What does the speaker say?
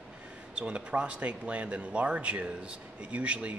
So when the prostate gland enlarges, it usually